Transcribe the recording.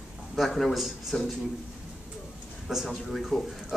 Back when I was 17. That sounds really cool.